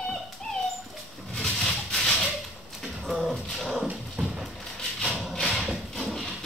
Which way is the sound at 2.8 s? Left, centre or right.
Centre.